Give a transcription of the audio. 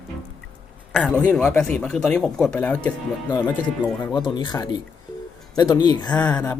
โลที่180มันคือตอนนี้ผมกดไปแล้ว770 roll นะว่าตรงนี้ขาดอีก และตรงนี้อีก5นะครับ